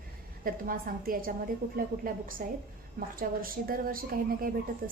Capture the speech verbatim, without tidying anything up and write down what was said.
तर तुम्हाला सांगते याच्यामध्ये कुठल्या कुठल्या बुक्स आहेत. मागच्या वर्षी, दरवर्षी काही ना काही भेटत.